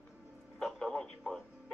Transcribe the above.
Săptămâni și pe